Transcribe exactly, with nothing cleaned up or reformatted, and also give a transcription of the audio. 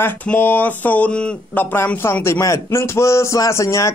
ថ្មសូន្យចុចដប់ប្រាំសង់ទីម៉ែត្រ និងធ្វើស្លាកសញ្ញា។